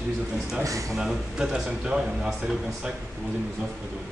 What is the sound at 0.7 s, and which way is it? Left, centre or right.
Speech, right.